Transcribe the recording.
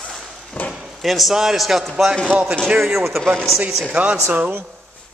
Inside, it's got the black cloth interior with the bucket seats and console.